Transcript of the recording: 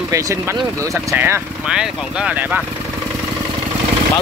Vệ sinh bánh rửa sạch sẽ, máy còn rất là đẹp á.